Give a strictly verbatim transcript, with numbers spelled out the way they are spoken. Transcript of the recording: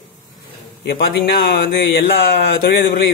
இதை பார்த்தீங்கன்னா வந்து எல்லா தொழிலதிபர்களும்.